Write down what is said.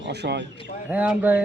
অসহায়? হ্যাঁ, আমরা।